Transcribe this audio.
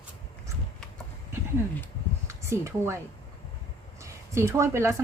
สี่ถ้วย สี่ถ้วยเป็นลักษ